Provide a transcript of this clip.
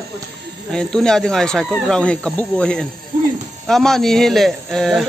Ahin tunia dinga hi Saikot ground hi ka book u ahin. Amani hi le,